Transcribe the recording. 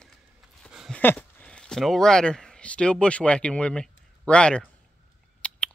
An old Ryder still bushwhacking with me. Ryder.